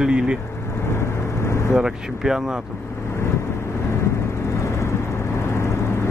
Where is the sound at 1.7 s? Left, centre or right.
Centre.